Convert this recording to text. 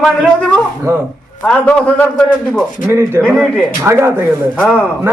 মাগলেও দিব। হ্যাঁ। আর 10,000 করে দিব। মিনিটে। মিনিটে। ভাগাতে গেলে। হ্যাঁ।